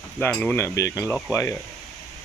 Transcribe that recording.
ด้านนู้นน่ะเบรกมันล็อกไว้อะ